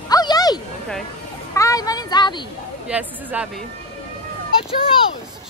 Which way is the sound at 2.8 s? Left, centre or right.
Centre.